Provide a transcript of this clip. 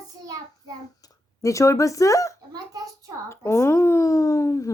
Yaptım. Ne çorbası? Domates çorbası. Oo.